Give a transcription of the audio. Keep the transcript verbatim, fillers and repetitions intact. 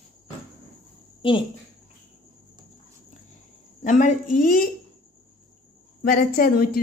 ഇനി നമ്മൾ ഈ വരച്ച നൂറ്റി.